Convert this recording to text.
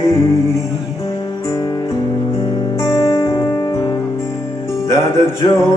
Dada Joe.